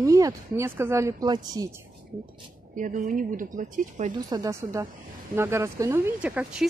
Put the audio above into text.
Нет, мне сказали платить. Я думаю, не буду платить, пойду сюда на городской. Ну, видите, как чисто.